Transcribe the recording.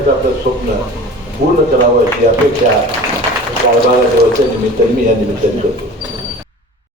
आपलं स्वप्न पूर्ण करावं अशी अपेक्षा काळबागा देवाच्या निमित्ताने मी या निमित्ताने करतो.